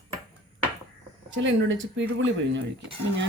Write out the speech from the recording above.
ചില എന്നോട് വെച്ച് പിഴുപുളി പിഴിഞ്ഞൊഴിക്കും. അപ്പം ഞാൻ